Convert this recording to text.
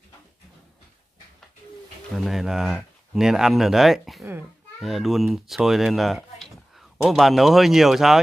Lần này là nên ăn rồi đấy. Đun sôi lên là. Ô, bà nấu hơi nhiều sao?